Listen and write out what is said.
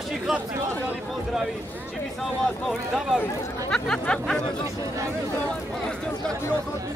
Naši chlapci vás dali pozdraviť, či by sa u vás mohli zabaviť. Ďakujeme za pozdrav, keď ste už takí ochotní.